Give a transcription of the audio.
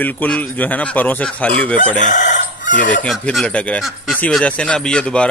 बिल्कुल जो है ना परों से खाली हुए पड़े हैं। ये देखें अब फिर लटक रहा है। इसी वजह से ना अभी ये दोबारा।